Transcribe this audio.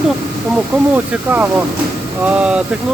Тому кому цікаво технологія.